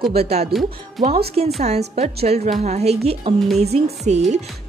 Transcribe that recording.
को बता दूं, wow skin science पर चल रहा है ये अमेजिंग सेल।